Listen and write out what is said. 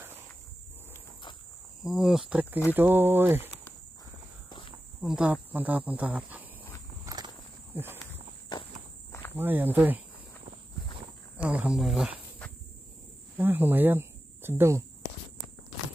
Oh, strike lagi coy. Mantap, mantap, mantap. Lumayan coy. Alhamdulillah. Nah, lumayan sedang.